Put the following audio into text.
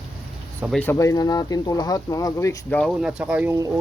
Sabay-sabay na natin to lahat mga gawiks, dahon at saka yung